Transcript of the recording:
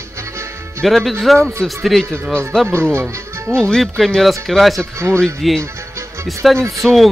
Биробиджанцы встретят вас добром, улыбками раскрасят хмурый день, и станет солнце.